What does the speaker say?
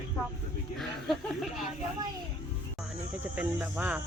อันนี้ก็จะเป็นแบบว่า